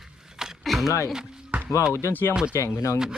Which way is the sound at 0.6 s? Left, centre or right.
Centre.